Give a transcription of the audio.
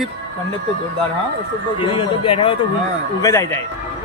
ઠંડક તો જોરદાર. હા અશોકભાઈ, એવી તો બેઠા હોય તો ઊંઘ જ આવી જાય.